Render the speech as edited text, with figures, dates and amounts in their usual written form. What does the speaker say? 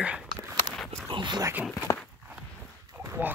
Hopefully I can walk.